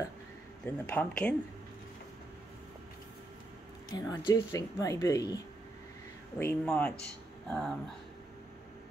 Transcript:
Than the pumpkin. And I do think maybe we might